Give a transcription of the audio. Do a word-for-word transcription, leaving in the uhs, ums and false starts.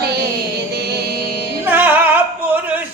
లేదే. నా.